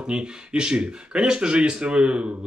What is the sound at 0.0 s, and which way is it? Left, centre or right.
Speech, right.